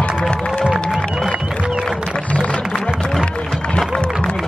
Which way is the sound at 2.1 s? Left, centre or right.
Left.